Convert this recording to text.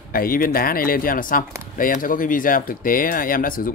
Đẩy cái viên đá này lên cho em là xong. Đây em sẽ có cái video thực tế là em đã sử dụng.